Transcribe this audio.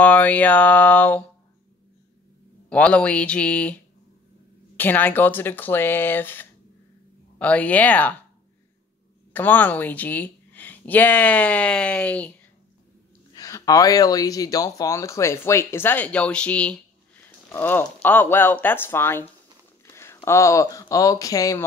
Mario. Waluigi. Can I go to the cliff? Oh, yeah. Come on, Luigi. Yay! Alright, Luigi, don't fall on the cliff. Wait, is that Yoshi? Oh, well, that's fine. Oh, okay,